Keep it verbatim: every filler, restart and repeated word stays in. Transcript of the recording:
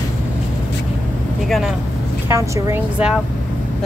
You're gonna count your rings out.